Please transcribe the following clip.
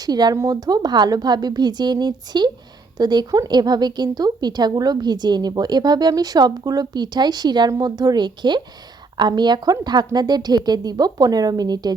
শিরার মধ্যেও ভালোভাবে ভিজিয়ে নিচ্ছি। তো দেখুন, এভাবে কিন্তু পিঠাগুলো ভিজিয়ে নেব। এভাবে আমি সবগুলো পিঠাই শিরার মধ্যে রেখে আমি এখন ঢাকনা দিয়ে ঢেকে দিব 15 মিনিটের।